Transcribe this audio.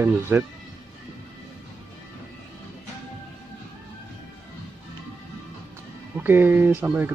Oke, sampai